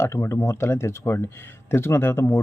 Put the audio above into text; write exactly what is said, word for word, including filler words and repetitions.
అటువంటి ముహూర్తాలను తెచ్చుకోండి. తెచ్చుకున్న తర్వాత మూడు.